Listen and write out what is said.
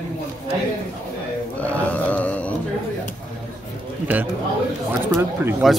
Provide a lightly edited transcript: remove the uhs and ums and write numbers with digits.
Okay. Widespread, pretty cool.